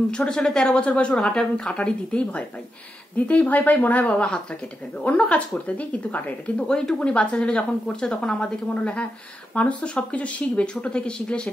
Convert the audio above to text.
ছোট ছেলে 13 বছর বয়স, ওর হাতে আমি কাটারি দিতেই ভয় পাই, মনে হয় বাবা হাতটা কেটে ফেলবে। অন্য কাজ করতে দিই কিন্তু কাটারিটা, কিন্তু ওইটুকুনি বাচ্চা ছেলে যখন করছে তখন আমার দেখে মনে হলো হ্যাঁ, মানুষ তো সবকিছু শিখবে, ছোট থেকে শিখলে।